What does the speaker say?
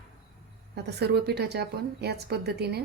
आता सर्व पिठाच्या आपण याच पद्धतीने.